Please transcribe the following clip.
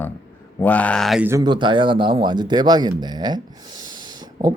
와, 이 정도 다이아가 나오면 완전 대박인데.